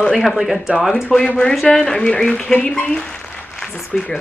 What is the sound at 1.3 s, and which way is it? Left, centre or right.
Speech, left.